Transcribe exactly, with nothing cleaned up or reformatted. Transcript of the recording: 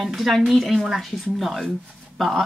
And did I need any more lashes? No, but